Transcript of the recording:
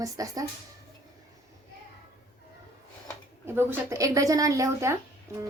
मस्त असतात. हे बघू शकता, एक डझन आणल्या होत्या.